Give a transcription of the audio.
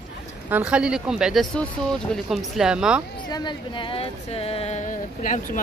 غنخلي لكم بعدا سوسو تقول لكم بسلامه. سلامه البنات، كل عام وأنتم.